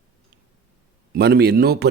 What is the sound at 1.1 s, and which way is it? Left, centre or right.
Speech, right.